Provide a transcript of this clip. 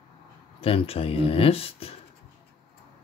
Tęcza jest.